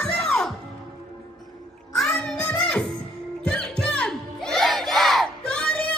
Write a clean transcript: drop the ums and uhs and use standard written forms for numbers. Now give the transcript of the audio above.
Hazır ol. Andımız Türk'üm. Türk'üm. Doğruyu.